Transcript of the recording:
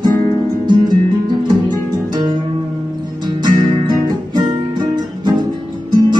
(no speech)